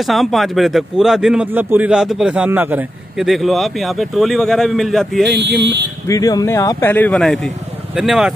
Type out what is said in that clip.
शाम 5 बजे तक, पूरा दिन मतलब पूरी रात परेशान ना करें। ये देख लो आप, यहाँ पे ट्रॉली वगैरह भी मिल जाती है। इनकी वीडियो हमने यहाँ पहले भी बनाई थी। धन्यवाद।